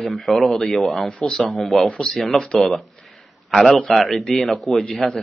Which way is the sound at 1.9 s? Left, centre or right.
Centre.